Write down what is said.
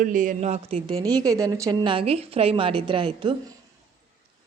ಈರುಳ್ಳಿಯನ್ನು ಹಾಕ್ತಿದ್ದೇನೆ. ಈಗ ಇದನ್ನು ಚೆನ್ನಾಗಿ ಫ್ರೈ ಮಾಡಿದರೆ ಆಯಿತು.